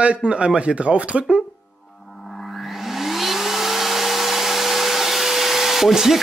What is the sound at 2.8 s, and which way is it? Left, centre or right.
Hair dryer, centre.